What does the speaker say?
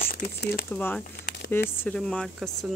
Bir fiyatı var. Ve Sırrı markasının.